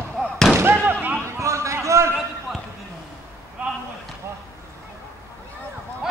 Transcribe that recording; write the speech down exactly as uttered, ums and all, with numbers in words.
Dai gol, dai gol!